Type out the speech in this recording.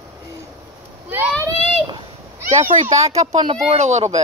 Ready? Jeffrey, back up on the board a little bit.